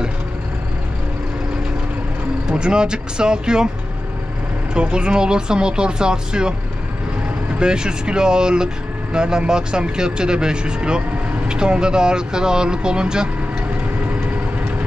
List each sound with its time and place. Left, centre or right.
2.5 s speech: centre
4.7 s speech: centre
7.5 s speech: centre